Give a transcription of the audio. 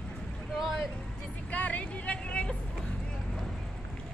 So, Jessica, ready na reels mo.